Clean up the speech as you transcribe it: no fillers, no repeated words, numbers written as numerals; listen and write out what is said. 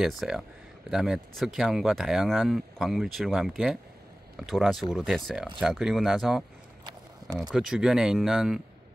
됐어요. 그 다음에 석회암과 다양한 광물질과 함께 도라석으로 됐어요. 자, 그리고 나서 그 주변에 있는